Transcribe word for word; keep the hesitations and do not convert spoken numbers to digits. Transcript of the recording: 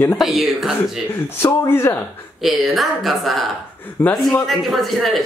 いや、っていう感じ。将棋じゃん。いやいや、なんかさ、なりま不思議な気持ちになるで。